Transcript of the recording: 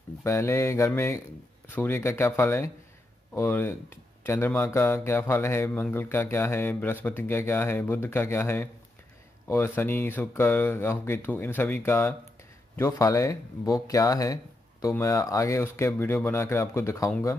पहले घर में सूर्य का क्या फल है और चंद्रमा का क्या फल है, मंगल का क्या है, बृहस्पति का क्या है, बुध का क्या है और शनि, शुक्र, राहु, केतु, इन सभी का जो फल है वो क्या है, तो मैं आगे उसके वीडियो बनाकर आपको दिखाऊंगा।